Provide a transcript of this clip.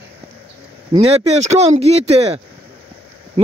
Ne peškom, Gyti!